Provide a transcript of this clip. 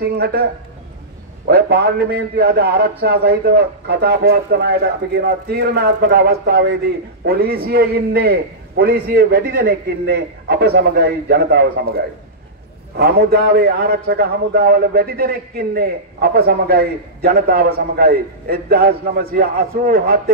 සිංහට ඔය පාර්ලිමේන්තුවේ අද ආරක්ෂා සහිතව කතා පවත්වන අයට අපි කියනවා තීරණාත්මක අවස්ථාවේදී පොලිසියේ ඉන්නේ, පොලිසියේ වැඩි දෙනෙක් ඉන්නේ අප සමගයි, ජනතාව සමගයි. හමුදාවේ ආරක්ෂක හමුදාවල වැඩි දෙනෙක් ඉන්නේ අප සමගයි, ජනතාව සමගයි. 1987.